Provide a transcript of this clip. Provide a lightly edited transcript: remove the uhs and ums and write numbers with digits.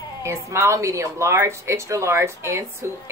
In small, medium, large, extra large, and 2X.